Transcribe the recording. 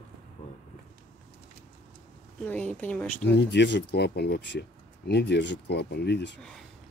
Ну, я не понимаю, что это. Не держит клапан вообще. Не держит клапан, видишь?